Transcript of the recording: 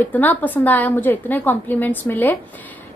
इतना पसंद आया, मुझे इतने कॉम्प्लीमेंट्स मिले।